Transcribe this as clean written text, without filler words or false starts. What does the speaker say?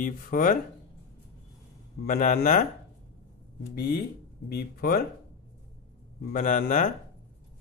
B for banana, B, B for banana.